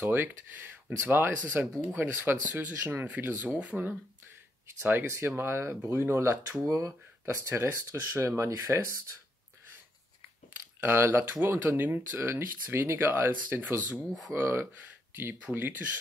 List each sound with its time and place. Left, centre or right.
0.0 s speech: right
4.8 s speech: right
10.8 s speech: right